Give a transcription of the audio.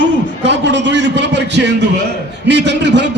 కాకూడదు, ఇది కుల పరీక్ష ఎందువ? నీ తండ్రి.